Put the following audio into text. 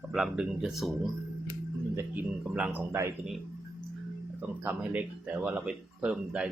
กำลังดึงจะสูง มันจะกินกำลังของไดตัวนี้ ต้องทำให้เล็ก แต่ว่าเราไปเพิ่มได